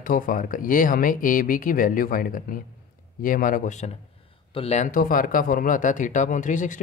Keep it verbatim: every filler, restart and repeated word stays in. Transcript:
Of arc, ये हमें A B की वैल्यू फाइंड करनी है, ये हमारा क्वेश्चन है। तो length of arc का फॉर्मूला आता है theta upon three sixty.